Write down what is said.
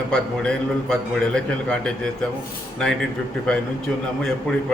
13 ఏళ్ళు 13 ఎలక్షన్లు కాంటెస్ట్ చేస్తాము. 1955 నుంచి ఉన్నాము. ఎప్పుడు.